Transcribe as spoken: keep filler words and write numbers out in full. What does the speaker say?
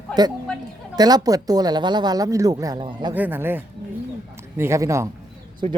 แต่ แต่เราเปิดตัวแล้วว่าเราว่าเรามีลูกแล้วเราเราแค่นั้นเลย นี่ครับพี่น้อง สุดยอด